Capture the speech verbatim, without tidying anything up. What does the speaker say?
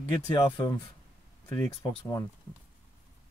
G T A fünf für die Xbox One.